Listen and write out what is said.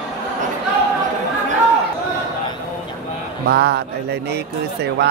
បាទឥឡូវនេះគឺសេវា។